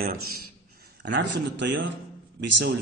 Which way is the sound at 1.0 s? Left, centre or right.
Right.